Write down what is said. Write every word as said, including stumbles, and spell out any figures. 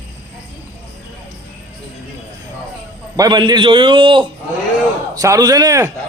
ભાઈ, મંદિર જોયું? સારું છે ને?